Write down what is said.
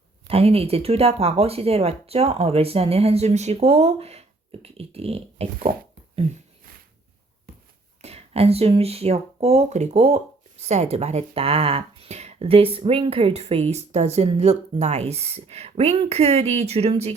당연히 이제 둘 다 과거 시제로 왔죠. 레지나는 한숨 쉬고 여기 ed 있고 한숨 쉬었고 그리고 said 말했다. This wrinkled face doesn't look nice. Wrinkle이 주름지기.